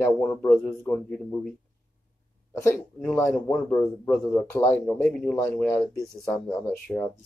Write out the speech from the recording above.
Now Warner Brothers is going to do the movie. I think New Line and Warner Brothers are colliding, or maybe New Line went out of business. I'm not sure. I'm just